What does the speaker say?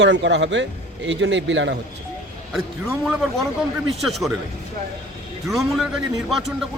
করা হবে, এই জন্য এই বিল আনা হচ্ছে। আরে তৃণমূল আবার গণতন্ত্রে বিশ্বাস করে নাকি? তৃণমূলের কাছে নির্বাচনটা কোনো